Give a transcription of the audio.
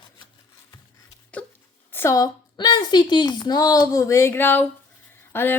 To co? Man City znowu wygrał, ale